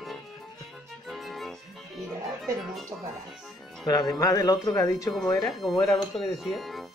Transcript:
Mirarás, pero no tocarás. Pero además del otro que ha dicho, ¿cómo era? ¿Cómo era el otro que decía?